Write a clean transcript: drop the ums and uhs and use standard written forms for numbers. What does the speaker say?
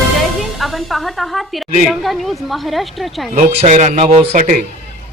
जय हिंद. आपण पाहत आहात तिरंगा न्यूज महाराष्ट्र चॅनल. लोकशाहीर अण्णाभाऊ साठे.